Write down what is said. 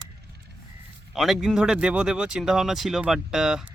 অনেক দিন ধরে দেবো দেবো চিন্তাভাবনা ছিল, বাট।